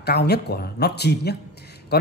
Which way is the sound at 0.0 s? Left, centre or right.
Left.